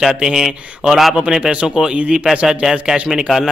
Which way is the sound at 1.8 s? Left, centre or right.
Right.